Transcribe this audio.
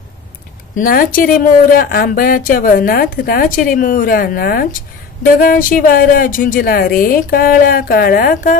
नाच रे मोरा आंब्याच्या वनात, नाच रे मोरा नाच, ढगांशी वारा झुंजला रे, काळा काळा.